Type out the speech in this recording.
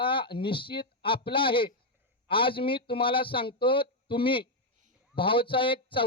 निश्चित आपला आहे. आज मी तुम्हाला सांगतो, तुम्ही भाऊचा एक.